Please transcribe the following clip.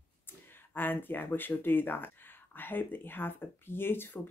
And yeah, we shall do that. I hope that you have a beautiful,